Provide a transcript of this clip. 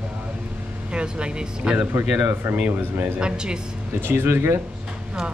I also like this. Yeah, the porchetta for me was amazing. And cheese. The cheese was good? No.